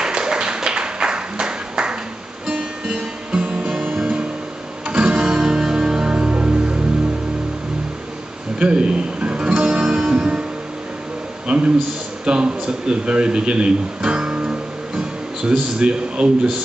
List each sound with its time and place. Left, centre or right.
0.0 s a sound: centre
2.4 s music: right
3.8 s music: right
4.8 s music: right
5.1 s music: centre
6.1 s music: right
8.5 s music: right
11.4 s a sound: right
12.3 s speech: right
15.8 s a man's voice: right